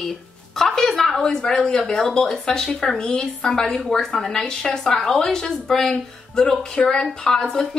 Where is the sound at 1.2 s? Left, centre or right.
Centre.